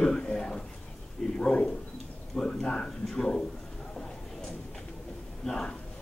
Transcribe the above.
Have a role, but not control. Now,